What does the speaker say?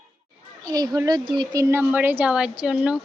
এই হলো 2-3 নম্বরে যাওয়ার জন্য।